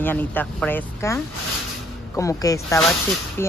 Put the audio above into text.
Mañanita fresca, como que estaba chispeando.